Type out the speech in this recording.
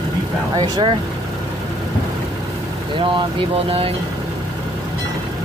Are you sure? You don't want people knowing?